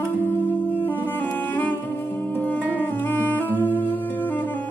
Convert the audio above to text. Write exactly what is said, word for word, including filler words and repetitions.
(no speech)